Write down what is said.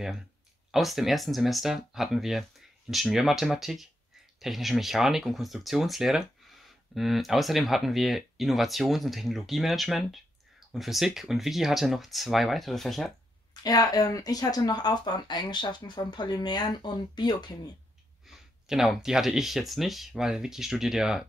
Aus dem ersten Semester hatten wir Ingenieurmathematik, technische Mechanik und Konstruktionslehre. Außerdem hatten wir Innovations- und Technologiemanagement und Physik und Vicky hatte noch zwei weitere Fächer. Ja, ich hatte noch Aufbau und Eigenschaften von Polymeren und Biochemie. Genau, die hatte ich jetzt nicht, weil Vicky studiert ja